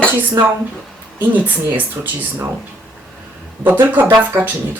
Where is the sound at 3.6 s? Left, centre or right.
Right.